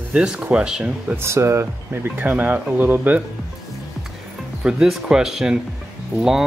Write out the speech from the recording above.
This question, let's maybe come out a little bit. For this question,